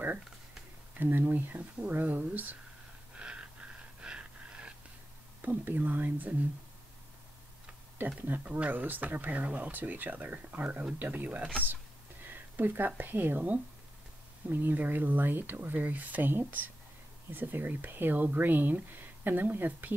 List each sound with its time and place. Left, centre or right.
0.9 s speech: right
3.2 s a sound: centre
5.4 s speech: right
8.3 s speech: right